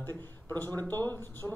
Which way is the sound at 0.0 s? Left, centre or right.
Left.